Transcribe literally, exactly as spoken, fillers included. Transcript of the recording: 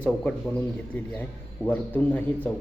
चौकट बनवून घेतलेली आहे, वरतूनही चौकट.